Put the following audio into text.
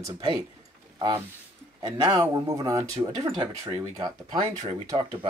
Some paint. And now we're moving on to a different type of tree. We got the pine tree. We talked about.